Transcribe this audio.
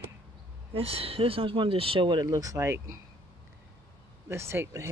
This I just wanted to show what it looks like. Let's take.